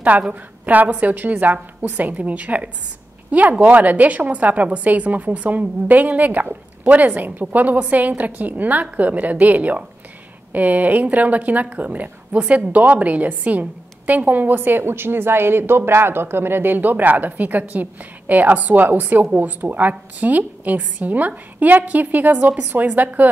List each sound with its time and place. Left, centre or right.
0.3 s a woman's voice: right